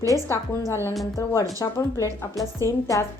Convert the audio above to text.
Plates टाकून झाल्यानंतर वरच्या पण प्लेट्स आपल्या सेम त्याच.